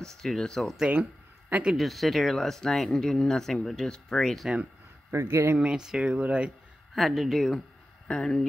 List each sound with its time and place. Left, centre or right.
0.0 s speech: centre
1.8 s speech: centre
5.1 s speech: right
5.6 s speech: centre
7.0 s speech: centre
8.1 s speech: centre